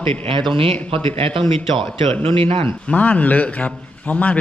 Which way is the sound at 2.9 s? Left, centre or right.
Left.